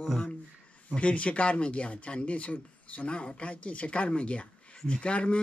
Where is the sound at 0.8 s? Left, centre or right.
Left.